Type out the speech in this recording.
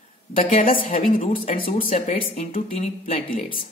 The callus having roots and shoots separates into tiny plantlets.